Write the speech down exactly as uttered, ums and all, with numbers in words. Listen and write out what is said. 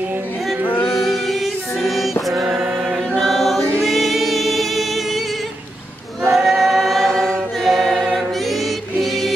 In peace eternally. Let there be peace.